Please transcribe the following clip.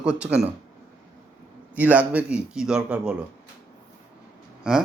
করছো কেন? কি লাগবে, কি কি দরকার বলো? হ্যাঁ।